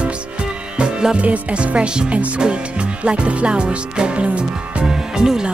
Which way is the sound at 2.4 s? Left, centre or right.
Right.